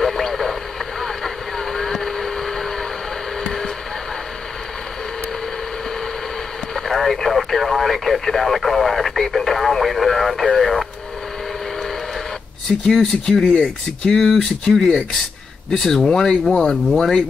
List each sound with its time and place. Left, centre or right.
0.0 s radio: centre
1.0 s motorboat: centre
6.7 s speech: centre
12.8 s speech: centre
13.5 s speech: left
14.1 s speech: centre